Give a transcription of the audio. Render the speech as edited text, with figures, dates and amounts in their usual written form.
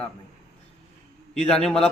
नाही. ही जाणीव मला.